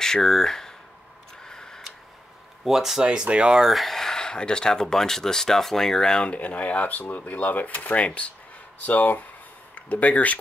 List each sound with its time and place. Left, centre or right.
0.0 s speech: centre
1.4 s a sound: centre
2.6 s speech: centre
3.0 s speech: centre
3.6 s speech: centre
6.2 s speech: left